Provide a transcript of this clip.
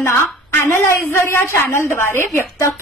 Analyser या चॅनलद्वारे व्यक्त.